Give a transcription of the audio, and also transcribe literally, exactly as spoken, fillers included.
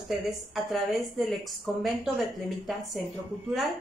Ustedes a través del ex convento Betlemita Centro Cultural.